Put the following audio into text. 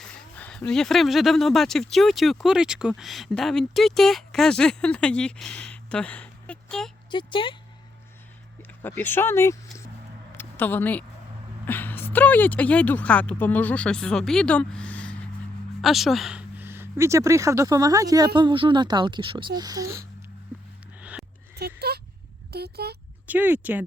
Єфрем вже давно бачив тютю, курочку. Да, він тютя, каже на їх. То тютя. Капюшони. То вони строять, а я йду в хату, поможу щось з обідом. А що? Вітя приїхав допомагати, я поможу Наталці щось. Тютя.